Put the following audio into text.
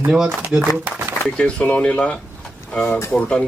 धन्यवाद देतो. केस सुनावणीला कोर्टाने.